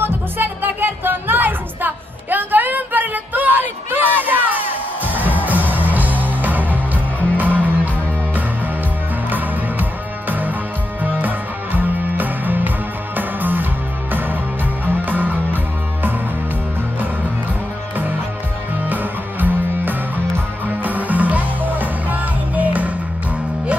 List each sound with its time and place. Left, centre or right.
0.0 s music: right
9.3 s music: right
18.9 s music: right